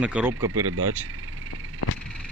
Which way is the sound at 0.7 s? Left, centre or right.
Right.